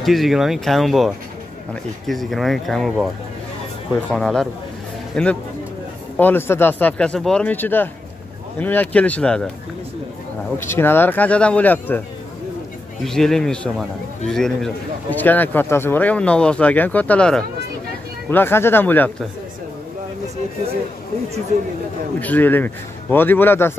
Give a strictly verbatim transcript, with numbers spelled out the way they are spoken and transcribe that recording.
Ikki yuz yigirma ming kami bor. Mana ikki yuz yigirma ming kami bor. Qo'yxonalar. Endi olisda dastavkasi bormi ichida? Endi u yoq kelishiladi. Ha, u kichkinalari qanchadan bo'lyapti? Yuz ellik ming so'm mana. Yuz ellik ming so'm. Ichkari kattasi bor ekan, bu novvoslar ekan kattalari. Ular qanchadan bo'lyapti? Ularimiz ikki yuz, uch yuz ellik ming. Uch yuz ellik ming. Vodiy bo'ladi.